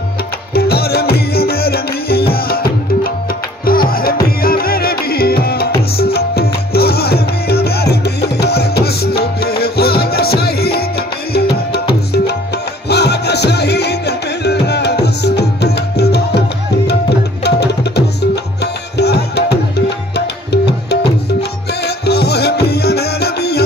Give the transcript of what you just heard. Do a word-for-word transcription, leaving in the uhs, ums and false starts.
अरे मियां मेरे मियां, आहे मियां मेरे मियां, आहे मियां मेरे मियां, ख्वाजा शहीद मिल्लत, ख्वाजा शहीद मिल्लत। आहे मियां मेरे मियां।